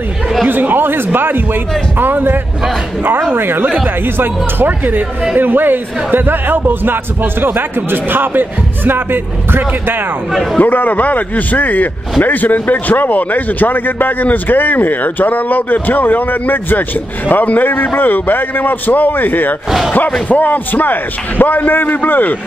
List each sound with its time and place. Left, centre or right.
0.5 s a man's voice: right
10.3 s a man's voice: centre
10.6 s a man's voice: left